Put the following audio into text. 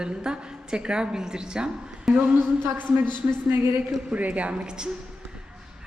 Tekrar bildireceğim. Yolunuzun Taksim'e düşmesine gerek yok buraya gelmek için.